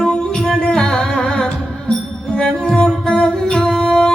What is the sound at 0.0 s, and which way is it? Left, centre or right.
Music, centre.